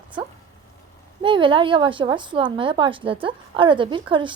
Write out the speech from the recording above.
Meyveler yavaş yavaş sulanmaya başladı. Arada bir karıştırdım.